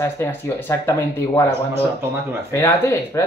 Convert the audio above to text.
Escena ha sido exactamente igual a cuando... Más una toma que una escena. Espérate, espérate.